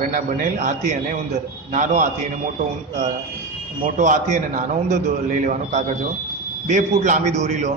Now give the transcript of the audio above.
કાગળના બનેલ હાથી અને ઉંદર, નાનો હાથી અને મોટો હાથી અને નાનો ઉંદર લઈ લેવાનો કાગળ. 2 ફૂટ લાંબી દોરી લો.